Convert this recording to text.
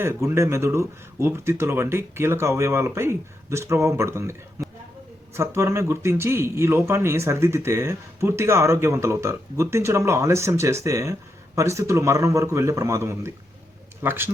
గుండె, మెదడు, ఊపిరితిత్తుల వంటి కీలక అవయవాలపై దుష్ప్రభావం పడుతుంది. సత్వరమే గుర్తించి ఈ లోపాన్ని సరిదిద్దితే పూర్తిగా ఆరోగ్యవంతులవుతారు. గుర్తించడంలో ఆలస్యం చేస్తే పరిస్థితులు మరణం వరకు వెళ్లే ప్రమాదం ఉంది. లక్షణాలు.